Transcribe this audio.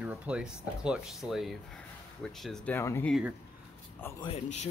Replace the clutch sleeve, which is down here. I'll go ahead and show.